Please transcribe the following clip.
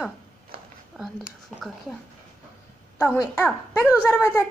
Ó. Ah, deixa eu focar aqui, ó. Tá ruim. Ah, pega do zero vai até.